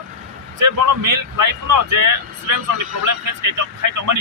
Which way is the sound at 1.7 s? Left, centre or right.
Right.